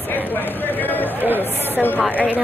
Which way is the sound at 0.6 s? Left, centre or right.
Left.